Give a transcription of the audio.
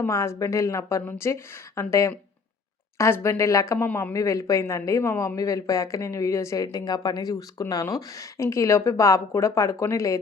మా హస్బెండ్ వెళ్ళినప్పటి నుంచి, అంటే హస్బెండ్ వెళ్ళాక మా మమ్మీ వెళ్ళిపోయిందండి. మా మమ్మీ వెళ్ళిపోయాక నేను వీడియోస్ ఎడిటింగ్ ఆ పని చూసుకున్నాను. ఇంక ఈలోపే బాబు కూడా పడుకొని.